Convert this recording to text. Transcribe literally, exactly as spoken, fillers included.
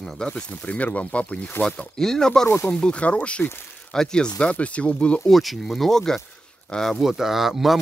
Да, то есть, например, вам папы не хватало. Или наоборот, он был хороший отец, да, то есть его было очень много, а, вот, а мама